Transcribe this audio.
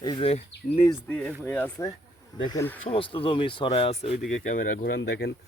এই যে নিচ দিয়ে হয়ে আছে, দেখেন সমস্ত জমি ছড়ায় আছে। ওইদিকে ক্যামেরা ঘোরান, দেখেন।